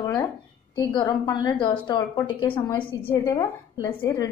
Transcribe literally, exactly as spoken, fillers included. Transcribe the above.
ବେଳେ ଟିକେ ଗରମ ପାଣିରେ ଜଷ୍ଟ ଅଳ୍ପ ଟିକେ ସମୟ ସିଝେଇ ଦେବେ, ହେଲେ ସେ।